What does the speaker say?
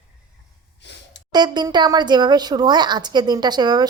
প্রত্যেক দিনটা আমার যেভাবে শুরু হয় আজকের দিনটা সেভাবে।